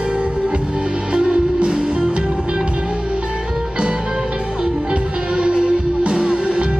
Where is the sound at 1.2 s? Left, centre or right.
Right.